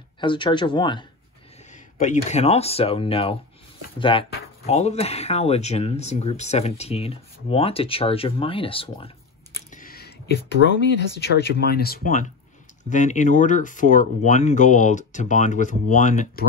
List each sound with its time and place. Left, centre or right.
0.2 s speech: centre